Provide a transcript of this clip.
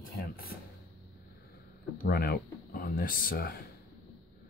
10th run out on this.